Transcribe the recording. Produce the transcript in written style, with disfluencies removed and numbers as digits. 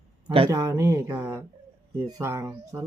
หลังจากนี้ก็สิสร้างศา